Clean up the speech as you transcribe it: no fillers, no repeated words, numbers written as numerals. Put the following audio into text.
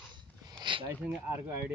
दाइसँग अर्को आइडिया।